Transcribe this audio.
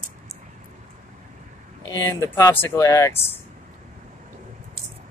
And the popsicle axe.